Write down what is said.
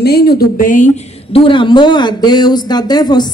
Do bem, do amor a Deus, da devoção.